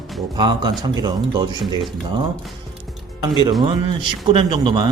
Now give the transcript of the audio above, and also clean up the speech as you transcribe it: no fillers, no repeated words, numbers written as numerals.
방앗간 참기름 넣어주시면 되겠습니다. 참기름은 10g 정도만.